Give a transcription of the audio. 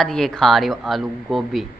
ये खा रही हूँ आलू गोभी।